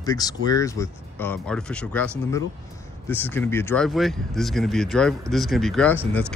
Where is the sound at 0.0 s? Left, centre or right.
Centre.